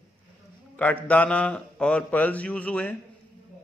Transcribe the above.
Cut दाना और pearls use हुए हैं।